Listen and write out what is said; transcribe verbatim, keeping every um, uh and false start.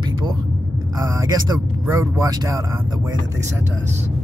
People. Uh, I guess the road washed out on the way that they sent us.